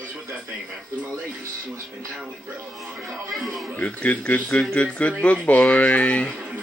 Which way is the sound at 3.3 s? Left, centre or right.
Centre.